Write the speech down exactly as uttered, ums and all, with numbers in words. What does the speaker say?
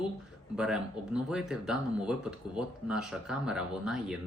Беремо обновити. В даному випадку от наша камера, вона є.